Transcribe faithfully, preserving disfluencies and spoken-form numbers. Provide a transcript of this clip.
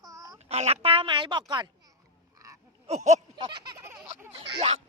อ่ะรักป้าไหมบอกก่อน โอ้โห รัก